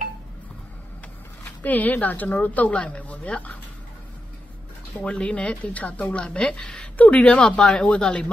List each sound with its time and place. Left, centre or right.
1.4 s speech: left
5.0 s speech: left
6.3 s speech: centre